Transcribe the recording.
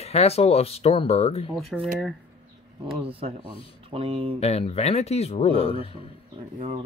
Castle of Stormberg. Ultra rare. What was the second one? 20. And Vanity's Ruler. No, this one. You know.